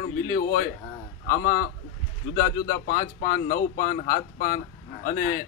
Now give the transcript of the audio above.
Believe હોય. આમાં જુદા જુદા 5 પાન, 9 પાન, 7 પાન અને.